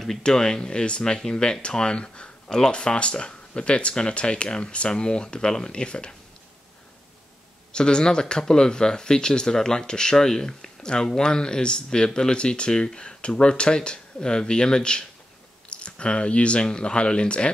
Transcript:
To be doing is making that time a lot faster, but that's going to take some more development effort. So there's another couple of features that I'd like to show you. One is the ability to rotate the image using the HoloLens app.